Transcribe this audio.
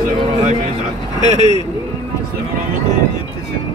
يصيح وراها يزعل. يصيح وراها مطير يبتسم.